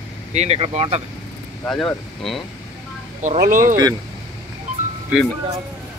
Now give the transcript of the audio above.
తీయండి, ఇక్కడ బాగుంటది. రాజావారు కుర్రోళ్ళు. తీయండి తీయండి.